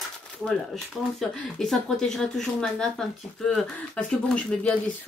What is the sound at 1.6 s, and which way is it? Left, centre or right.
Speech, centre.